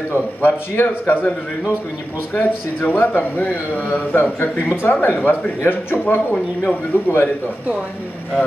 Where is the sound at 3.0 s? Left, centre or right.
Left.